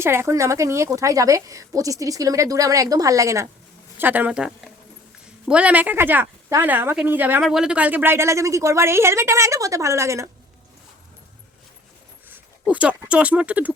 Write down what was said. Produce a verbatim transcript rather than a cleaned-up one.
আর এখন আমাকে নিয়ে কোথায় যাবে পঁচিশ তিরিশ কিলোমিটার দূরে, আমার একদম ভালো লাগে না। ছাতার মাথা। বললাম একা একা যা, তা না, আমাকে নিয়ে যাবে। আমার বলে তো কালকে ব্রাইডাল আছে, আমি কি করবো? আর এই হেলমেটটা আমার একদম পরতে ভালো লাগে না। উফ, চশমাটা তো।